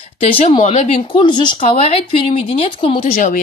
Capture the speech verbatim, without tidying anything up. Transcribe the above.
تجمع ما بين كل زوج قواعد بيريميدينيه تكون متجاورة.